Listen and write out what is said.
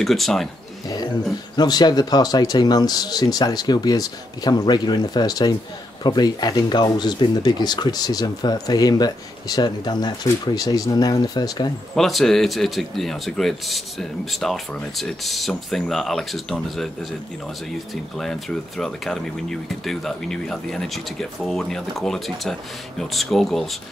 A good sign. Yeah, and obviously over the past 18 months since Alex Gilbey has become a regular in the first team, probably adding goals has been the biggest criticism for him, but he's certainly done that through pre-season and now in the first game. Well, it's a great start for him. It's something that Alex has done as a youth team player, and throughout the academy we knew he could do that. We knew he had the energy to get forward and he had the quality to score goals.